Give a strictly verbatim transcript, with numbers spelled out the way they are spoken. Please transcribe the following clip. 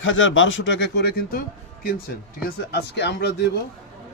হাজার বারোশো টাকা করে কিন্তু কিনছেন, ঠিক আছে? আজকে আমরা দেব।